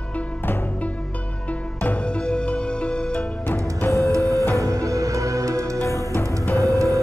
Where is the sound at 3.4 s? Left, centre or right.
Left.